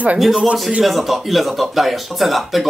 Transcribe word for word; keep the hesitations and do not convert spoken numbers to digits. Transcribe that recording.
Nie no, łącznie ile za to? Ile za to dajesz? Ocena tego.